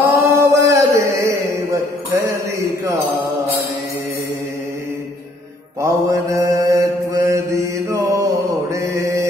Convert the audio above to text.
ದೇವರಲ್ಲಿ ಕಾಣೆ ಪಾವನತ್ವದಿ ನೋಡೆ.